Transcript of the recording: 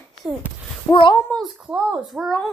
We're almost close.